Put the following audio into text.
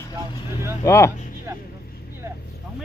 เออ